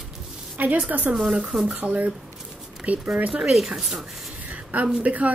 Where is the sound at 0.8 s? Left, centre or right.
Right.